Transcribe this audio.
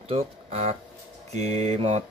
Untuk aki motor.